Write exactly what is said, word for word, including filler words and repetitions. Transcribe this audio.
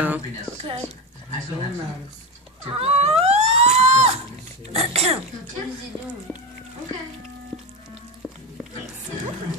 Okay. What is he doing? Okay.